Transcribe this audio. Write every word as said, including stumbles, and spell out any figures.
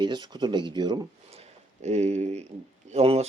De skuterla gidiyorum. Ee, onunla.